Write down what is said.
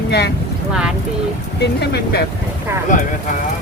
ไง หวานดี กินให้มันแบบ ค่ะ อร่อยไหมครับ